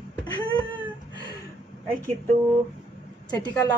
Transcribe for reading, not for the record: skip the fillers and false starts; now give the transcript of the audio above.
Kayak gitu. Jadi kalau